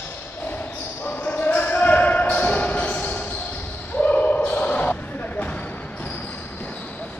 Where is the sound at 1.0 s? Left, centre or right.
Left.